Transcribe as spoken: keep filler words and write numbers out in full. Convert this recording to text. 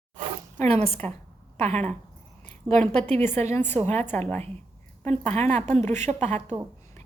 नमस्कार. पाहणा, गणपती विसर्जन सोहळा चालू आहे, पण पाहणा आपण दृश्य पाहतो.